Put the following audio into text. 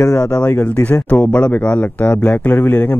गिर जाता है भाई गलती से तो बड़ा बेकार लगता है। ब्लैक कलर भी ले लेंगे।